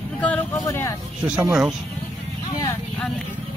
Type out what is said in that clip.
We go look over there. Is there somewhere else? Yeah, and.